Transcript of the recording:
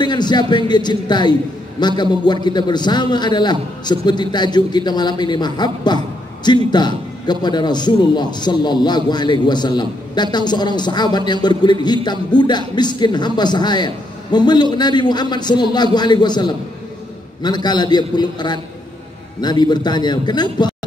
Dengan siapa yang dia cintai. Maka membuat kita bersama adalah seperti tajuk kita malam ini, mahabbah, cinta kepada Rasulullah sallallahu alaihi wasallam. Datang seorang sahabat yang berkulit hitam, budak, miskin, hamba sahaya, memeluk Nabi Muhammad sallallahu alaihi wasallam. Manakala dia peluk erat, Nabi bertanya, kenapa?